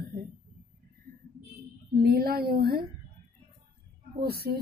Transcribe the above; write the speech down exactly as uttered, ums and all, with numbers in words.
है। नीला जो है वो।